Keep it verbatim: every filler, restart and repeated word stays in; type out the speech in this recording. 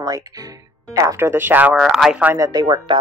Like after the shower. I find that they work best.